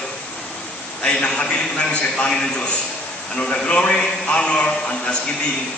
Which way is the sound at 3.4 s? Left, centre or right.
Left.